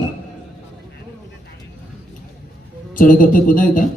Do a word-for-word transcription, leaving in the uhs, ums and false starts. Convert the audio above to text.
चढाई करतोय पुन्हा एकदा.